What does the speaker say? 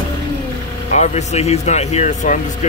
Obviously he's not here, so I'm just